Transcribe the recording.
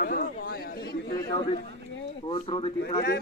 तीसरे 24 over throw में तीसरा।